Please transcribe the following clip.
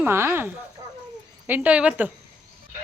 8:50.